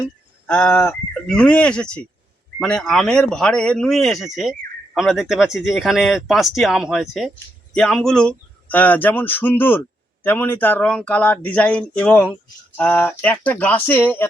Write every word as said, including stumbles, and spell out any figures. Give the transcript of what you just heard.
আহ, নুয়ে এসেছে, মানে আমের ভারে নুয়ে এসেছে। আমরা দেখতে পাচ্ছি যে এখানে পাঁচটি আম হয়েছে। এই আমগুলো আহ, যেমন সুন্দর তেমনই তার রং, কালার, ডিজাইন এবং আহ, একটা গাছে।